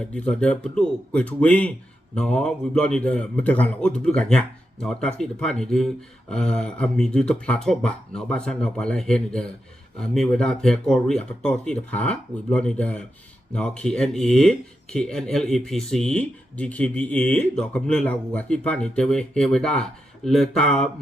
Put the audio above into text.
ဒ်သိးဒီးပဒိၣ်ကွဲၤထူဝ့ ဝံၤဘျီန့ၣ်ဒီး မတၤတဂၤလီၤ အိၣ်တဘျုးဂၤညါ တၢ်သ့ၣ်တဖၣ်န့ၣ်ဒုး အမံၤဒုးတဖျါထီၣ်ဘၣ် ဘၣ်ဆၣ်ဒီးပှၤလၢအဟဲန့ၣ်ဒီး မ့ၢ်ဝဲဒၣ်ဖဲကီၢ်ရ့ၣ်အပတီၢ်သ့ၣ်တဖၣ် ဝံၤဘျီန့ၣ်ဒီး KNA, KNLA PC, DKBA ဒီးကမျၢၢ်လၢအဂုၤအဂၤသ့ၣ်တဖၣ်န့ၣ် တဲဝဲဟဲဝဲဒၣ်လၢတၢ်